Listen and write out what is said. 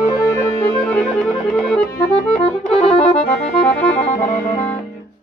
(no speech)